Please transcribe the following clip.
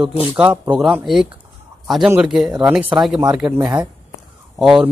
जो कि उनका प्रोग्राम एक आजमगढ़ के रानीसराय के मार्केट में है और।